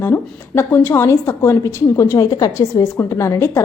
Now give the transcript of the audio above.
నాకు కొంచెం ఆనియన్స్ తక్కువ అనిపించి ఇంకొంచెం అయితే కట్ చేసి వేసుకుంటున్నానండి.